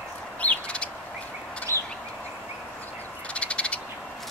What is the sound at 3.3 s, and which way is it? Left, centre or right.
Frog, centre.